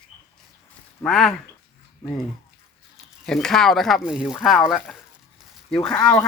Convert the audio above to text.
มา นี่ เห็นข้าวนะครับ นี่หิวข้าวแล้ว หิวข้าว